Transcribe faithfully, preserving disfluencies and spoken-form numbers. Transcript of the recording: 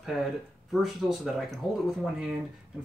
Pad versatile so that I can hold it with one hand and